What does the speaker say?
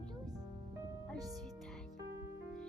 Дивлюсь, аж світає.